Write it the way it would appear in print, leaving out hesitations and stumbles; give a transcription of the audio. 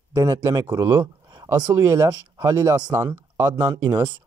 Denetleme Kurulu. Asıl üyeler Halil Aslan, Adnan İnöz,